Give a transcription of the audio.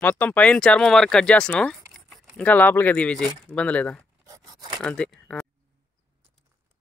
మొత్తం పైన చర్మం వరకు కట్ చేస్తున్నాం. ఇంకా లోపలికి అది విజయ్, ఇబ్బంది లేదా? అంతే.